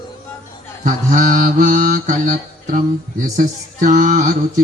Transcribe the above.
తథా వా కళత్రం యశశ్చారుచి.